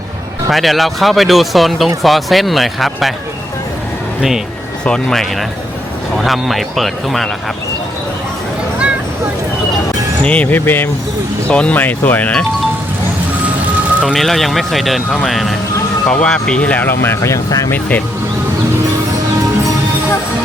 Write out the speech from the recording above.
ไปเดี๋ยวเราเข้าไปดูโซนตรง Frozen หน่อยครับไป นี่โซนใหม่นะเขาทำใหม่เปิดขึ้นมาแล้วครับ นี่พี่เบมโซนใหม่สวยนะ ตรงนี้เรายังไม่เคยเดินเข้ามานะ เพราะว่าปีที่แล้วเรามาเขายังสร้างไม่เสร็จ